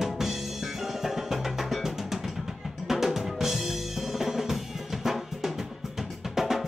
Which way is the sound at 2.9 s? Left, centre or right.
Centre.